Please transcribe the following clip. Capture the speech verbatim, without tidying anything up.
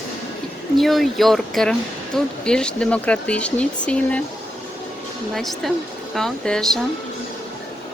Нью-Йоркер. Тут більш демократичні ціни. Бачите, така одежа.